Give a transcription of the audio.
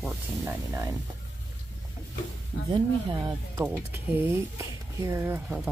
$14.99. Then we have gold cake here. Hold